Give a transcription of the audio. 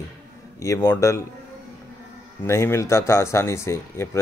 ये मॉडल नहीं मिलता था आसानी से। ये।